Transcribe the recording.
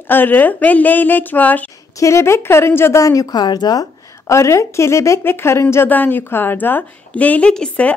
arı ve leylek var. Kelebek karıncadan yukarıda, arı kelebek ve karıncadan yukarıda, leylek ise